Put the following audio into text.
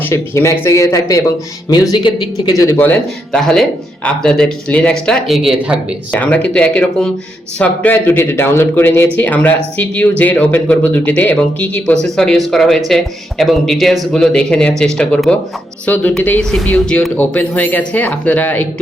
অবশ্যই ভিম্যাক্স এগিয়ে থাকবে এবং মিউজিকের দিক থেকে যদি বলেন তাহলে আপনাদের লিনাক্সটা এগিয়ে থাকবে। আমরা কিন্তু একই রকম সফটওয়্যার দুটিতে ডাউনলোড করে নিয়েছি। আমরা CPU Z open করব দুটিতে এবং কি কি প্রসেসর ইউজ করা হয়েছে এবং ডিটেলসগুলো দেখে নেওয়ার চেষ্টা করব। সো দুটিতেই CPU Z open হয়ে গেছে। আপনারা একটু